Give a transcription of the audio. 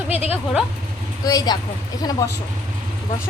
তুমি এদিকে ঘোরো। তো এই দেখো, এখানে বসো বসো।